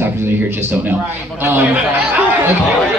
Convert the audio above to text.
Actors that are here just don't know. Okay.